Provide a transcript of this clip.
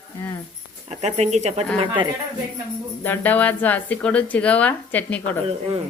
ಅಕ್ಕ ತಂಗಿ ಚಪಾತಿ ಮಾಡ್ತಾರೆ. ದೊಡ್ಡವ ಜಾಸ್ತಿ ಕೊಡು, ಚಿಗವ್ವ ಚಟ್ನಿ ಕೊಡು. ಹ್ಞೂ.